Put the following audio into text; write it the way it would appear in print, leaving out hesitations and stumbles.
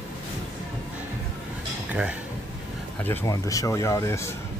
Okay, I just wanted to show y'all this.